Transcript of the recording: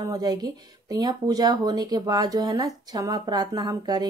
हो जाएगी। तो यहाँ पूजा होने के बाद जो है ना क्षमा प्रार्थना हम करेंगे।